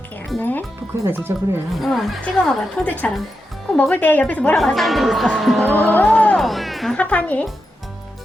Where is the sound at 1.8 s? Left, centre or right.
Centre.